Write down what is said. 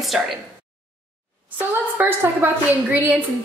Started. So let's first talk about the ingredients and